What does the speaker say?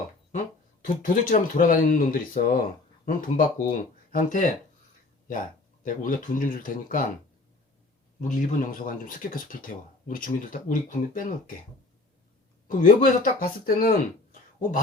응? 도둑질하면 돌아다니는 놈들 있어. 응? 돈 받고 한테 야, 내가 우리가 돈 좀 줄 테니까 우리 일본 영사관 좀 습격해서 불태워. 우리 주민들 다 우리 국민 빼놓을게. 그럼 외부에서 딱 봤을 때는.